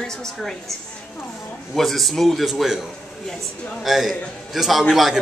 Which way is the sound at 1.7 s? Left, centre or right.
Centre.